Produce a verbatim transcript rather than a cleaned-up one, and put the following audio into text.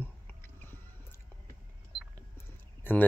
And then